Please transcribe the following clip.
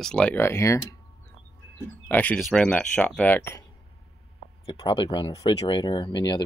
This light right here. I actually just ran that shop vac. Could probably run a refrigerator, many other